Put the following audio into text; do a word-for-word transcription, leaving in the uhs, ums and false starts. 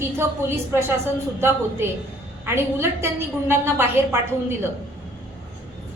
तिथं पोलीस प्रशासन सुद्धा होते आणि उलट त्यांनी गुंडांना बाहेर पाठवून दिलं.